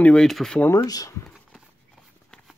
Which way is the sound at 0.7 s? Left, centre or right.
Left.